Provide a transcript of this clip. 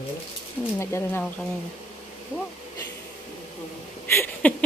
Nag-ano na ako kanina. Wow.